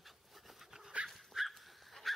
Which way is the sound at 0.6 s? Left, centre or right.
Centre.